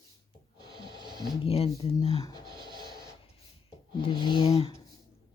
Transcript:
Jedna, dwie.